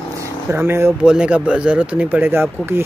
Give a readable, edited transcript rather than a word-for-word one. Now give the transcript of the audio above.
फिर हमें वो बोलने का ज़रूरत नहीं पड़ेगा आपको कि।